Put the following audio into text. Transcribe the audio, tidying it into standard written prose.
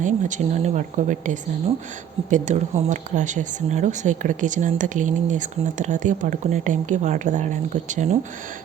మా చిన్నోడిని పడుకోబెట్టేశాను, పెద్దోడు homework రాసేస్తున్నాడు. So ఇక్కడ కిచెన్ అంతా క్లీనింగ్ చేసుకున్న తర్వాత ఇక పడుకునే టైంకి వాటర్ తాగడానికి వచ్చాను.